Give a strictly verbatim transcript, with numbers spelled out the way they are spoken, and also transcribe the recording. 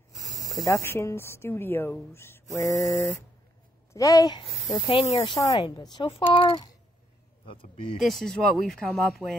Production Studios, where today we're painting our sign, but so far, That's a B. This is what we've come up with.